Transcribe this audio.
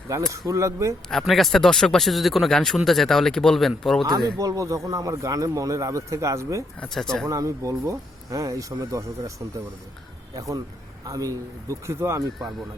গানের সুর লাগবে। আপনার কাছ থেকে দর্শক বাসী যদি কোনো গান শুনতে চায় তাহলে কি বলবেন পরবর্তীতে? আমি বলবো যখন আমার গানের মনের আবেগ থেকে আসবে। আচ্ছা আচ্ছা। তখন আমি বলবো, হ্যাঁ, এই সময় দর্শকেরা শুনতে পারবে। এখন আমি দুঃখিত, আমি পারবো না।